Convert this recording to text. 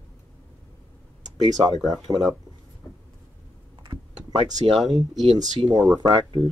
Base autograph coming up. Mike Siani, Ian Seymour refractor,